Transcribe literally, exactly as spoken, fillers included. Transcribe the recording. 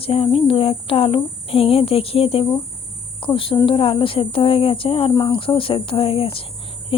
আমি দু একটা আলু ভেঙে দেখিয়ে দেব। খুব সুন্দর আলু সেদ্ধ হয়ে গেছে আর মাংসও সেদ্ধ হয়ে গেছে।